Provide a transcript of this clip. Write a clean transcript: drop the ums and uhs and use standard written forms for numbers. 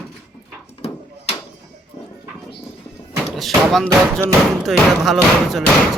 সাবান দেওয়ার জন্য কিন্তু এটা ভালোভাবে চলে যাচ্ছে।